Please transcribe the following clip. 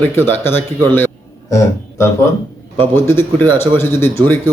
কেউ ধাক্কাধাক্কি করলে, হ্যাঁ, তারপর? বা বৈদ্যুতিক খুঁটির আশেপাশে যদি জোরে কেউ।